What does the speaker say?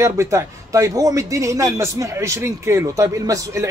بتاعي. طيب هو مديني هنا المسموح 20 كيلو. طيب ال